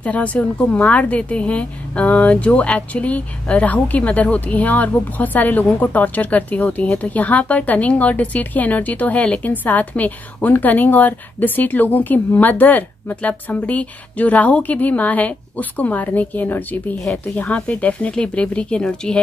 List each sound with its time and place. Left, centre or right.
0.0 s speech: left